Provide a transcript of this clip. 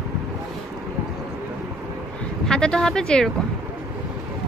হাতাটা হবে যে এরকম।